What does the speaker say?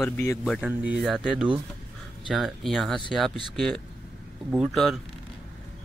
पर भी एक बटन दिए जाते हैं दो, जहाँ यहाँ से आप इसके बूट और।